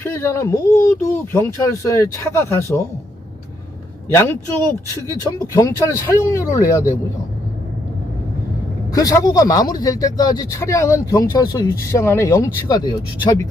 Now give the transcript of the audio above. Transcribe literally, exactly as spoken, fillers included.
피해자나 모두 경찰서에 차가 가서 양쪽 측이 전부 경찰 사용료를 내야 되고요. 그 사고가 마무리될 때까지 차량은 경찰서 유치장 안에 영치가 돼요. 주차비.